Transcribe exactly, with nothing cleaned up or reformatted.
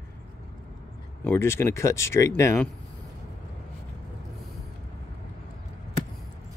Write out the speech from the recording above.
And we're just gonna cut straight down.